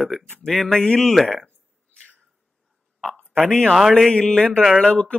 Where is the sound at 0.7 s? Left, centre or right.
Centre.